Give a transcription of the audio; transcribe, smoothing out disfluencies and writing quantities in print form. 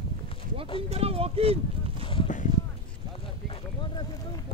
Walking करा, walking.